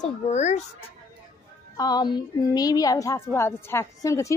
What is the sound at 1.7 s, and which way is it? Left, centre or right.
A woman's voice, centre.